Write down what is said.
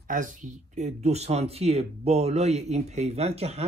از 2 سانتی بالای این پیوند که.